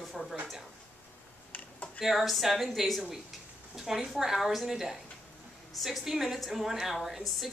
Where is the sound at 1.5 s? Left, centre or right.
Left.